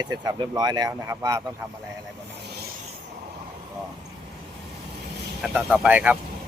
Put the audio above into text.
เสร็จสรรพเรียบร้อยแล้วนะครับ ว่าต้องทำอะไรอะไรประมาณนี้ ก็ ขั้นตอนต่อไปครับ